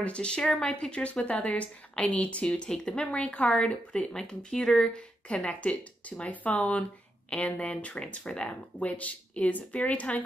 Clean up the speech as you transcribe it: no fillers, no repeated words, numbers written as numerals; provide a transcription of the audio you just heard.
Order to share my pictures with others, I need to take the memory card, put it in my computer, connect it to my phone, and then transfer them, which is very time